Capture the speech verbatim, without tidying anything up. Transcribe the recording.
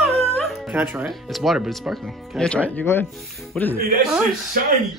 Can I try it? It's water, but it's sparkling. yeah, try Can I try it? You go ahead. What is it? Hey, that shit's shiny.